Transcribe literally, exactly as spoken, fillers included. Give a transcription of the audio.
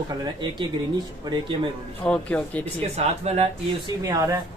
Colour है, एक ये ग्रीनिश और एक ये maroonish. Okay okay इसके साथ वाला ये उसी में आ रहा है।